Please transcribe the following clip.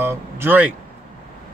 Drake.